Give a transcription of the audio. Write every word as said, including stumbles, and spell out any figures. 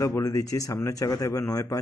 বলে দিচ্ছি, সামনের চাকা থাকবে নয় পাঁচ।